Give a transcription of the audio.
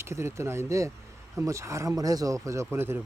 시켜드렸던 아이인데 한번 잘 한번 해서 보내드려.